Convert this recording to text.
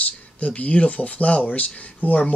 The beautiful flowers, who are